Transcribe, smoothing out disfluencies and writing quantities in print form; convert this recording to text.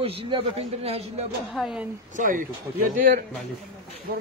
الجلابه فين درناها الجلابه؟ هاي يعني. صاي يا دير. معليش.